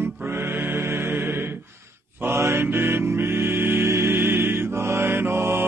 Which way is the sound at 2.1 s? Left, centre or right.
Right.